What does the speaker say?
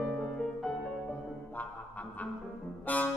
(no speech)